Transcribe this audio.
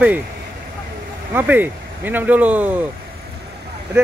Ngopi. Ngopi, minum dulu.